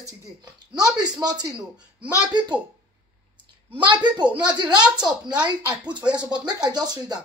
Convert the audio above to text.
Yesterday. No be small thing o. My people, my people, na the write up na I put for here so, but make I just read am.